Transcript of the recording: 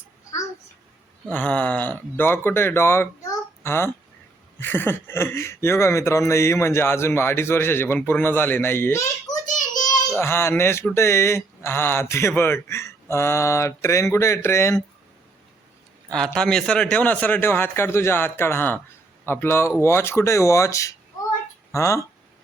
हा, डॉग कुठे आहे? डॉग. हा, येऊ का मित्रांनो, ही म्हणजे अजून 2.5 वर्षाचे पण पूर्ण झाले नाहीये. हा, नेक्स्ट कुठे आहे? हा, ते बघ. ट्रेन कुठे आहे? ट्रेन. हा, थांब, हे सरळ ठेव ना, सरळ ठेव. हात काढ तुझ्या, हात काढ. हा, आपलं वॉच कुठे आहे? वॉच. हा.